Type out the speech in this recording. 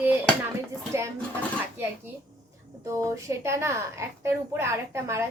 নামের যে স্ট্যাম্পটা থাকে আর কি, তো সেটা না একটার উপরে আরেকটা মারা।